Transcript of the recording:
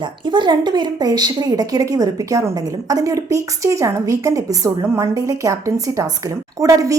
ഇവർ രണ്ടുപേരും പ്രേക്ഷകരെ ഇടയ്ക്കിടയ്ക്ക് വെറുപ്പിക്കാറുണ്ടെങ്കിലും അതിന്റെ ഒരു പീക്ക് സ്റ്റേജ് ആണ് വീക്കെൻഡ് എപ്പിസോഡിലും മൺഡേയിലെ ക്യാപ്റ്റൻസി ടാസ്കിലും കൂടാതെ.